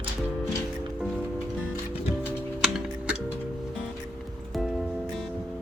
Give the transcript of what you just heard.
(no speech)